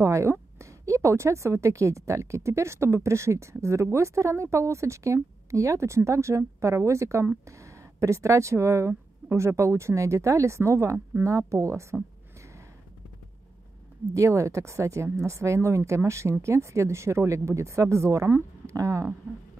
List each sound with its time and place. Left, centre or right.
0.0 s speech: right
14.1 s speech: right